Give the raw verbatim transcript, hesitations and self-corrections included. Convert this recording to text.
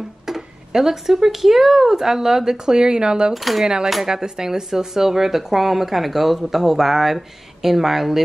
It looks super cute. I love the clear, you know, I love clear, and I like I got the stainless steel silver, the chrome, it kind of goes with the whole vibe in my living.